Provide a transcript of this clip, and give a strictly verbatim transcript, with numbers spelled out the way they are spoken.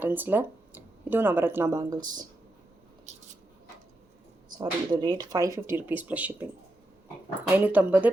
பேட்டர்ன்ஸில் இதுவும் Navratna bangles. Sorry, இது rate five fifty rupees plus shipping, ஐநூற்றம்பது.